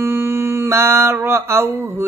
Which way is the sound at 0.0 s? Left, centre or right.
Right.